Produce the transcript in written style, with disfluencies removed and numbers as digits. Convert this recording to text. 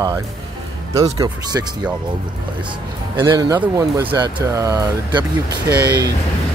Those go for 60 all over the place. And then another one was at WK.